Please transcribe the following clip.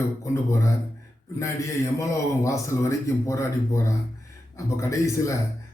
கொண்டு போகிறார். பின்னாடியே யமலோகம் வாசல் வரைக்கும் போராடி போகிறான். அப்போ கடைசியில்